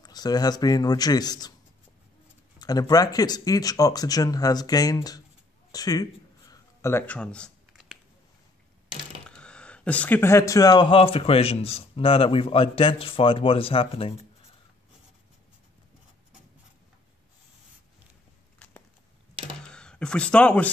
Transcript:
So it has been reduced. And in brackets, each oxygen has gained 2 electrons. Let's skip ahead to our half equations now that we've identified what is happening. If we start with